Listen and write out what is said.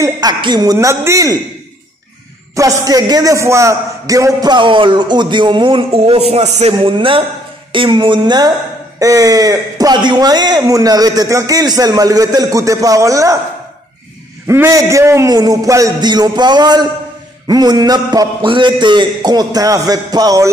Ak ki moun n ap di l. Paske gen defwa, gen yon pawòl ou di yon moun, ou ofanse moun nan, e moun nan pa di w anyen, moun nan rete trankil, sèlman li rete l koute pawòl la. Men gen yon moun ou pral di l yon pawòl, moun nan p ap rete kontan avèk pawòl.